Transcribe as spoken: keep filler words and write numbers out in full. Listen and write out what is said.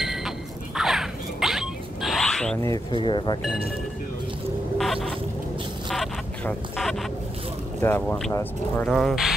So I need to figure if I can cut that one last part off.